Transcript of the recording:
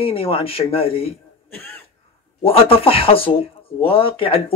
وعن شمالي وأتفحص واقع.